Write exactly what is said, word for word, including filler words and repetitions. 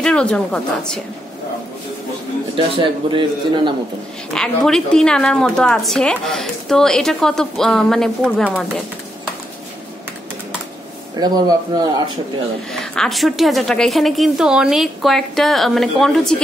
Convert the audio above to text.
এটার ওজন কত আছে? এটা আছে এক ভরি তিন আনা মতন। এক ভরি তিন আনার মতো আছে। তো এটা কত মানে পড়বে আমাদের? এটা পড়বে আপনার আটষট্টি হাজার। আটষট্টি হাজার টাকা। এখানে কিন্তু অনেক কয়েকটা মানে কণ্ঠচিকে।